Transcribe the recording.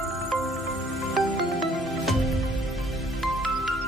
(no speech)